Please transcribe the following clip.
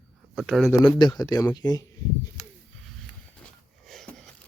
અટાણે તો નથી દેખાતી આમાં ક્યાંય.